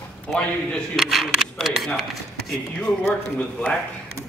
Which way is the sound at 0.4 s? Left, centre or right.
Centre.